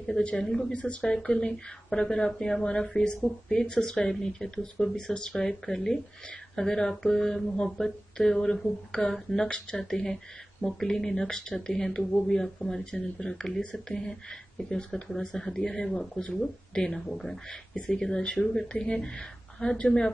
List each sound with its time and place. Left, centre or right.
0.0 s speech: centre
0.5 s speech: centre
16.2 s speech: centre